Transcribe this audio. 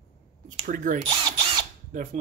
It's pretty great. Definitely.